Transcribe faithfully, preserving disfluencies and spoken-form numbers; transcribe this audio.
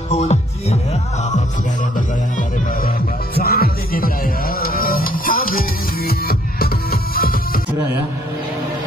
Ya, mantap sekali untuk goyangan daripada Mbak cantik kita ya. Sudah ya.